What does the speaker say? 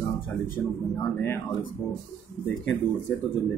Solution बना लें और इसको देखें दूर से, तो जो।